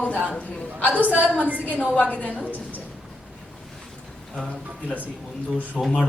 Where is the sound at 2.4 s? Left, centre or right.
Right.